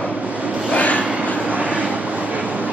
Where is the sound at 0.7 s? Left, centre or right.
Left.